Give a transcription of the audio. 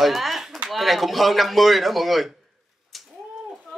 Cái này cũng hơn 50 rồi đó mọi người.